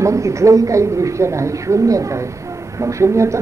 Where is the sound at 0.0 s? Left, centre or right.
Right.